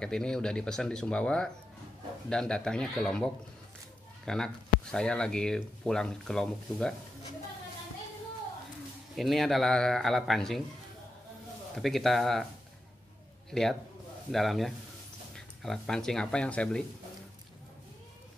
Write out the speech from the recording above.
Paket ini udah dipesan di Sumbawa dan datangnya ke Lombok karena saya lagi pulang ke Lombok juga. Ini adalah alat pancing, tapi kita lihat dalamnya alat pancing apa yang saya beli.